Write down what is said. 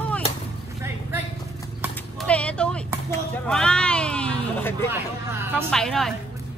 Tệ tôi. 0-7 rồi.